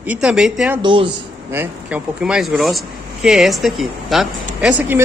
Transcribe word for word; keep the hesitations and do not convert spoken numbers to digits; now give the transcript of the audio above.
E também tem a doze, né? Que é um pouquinho mais grossa, que é esta aqui, tá? Essa aqui mesmo.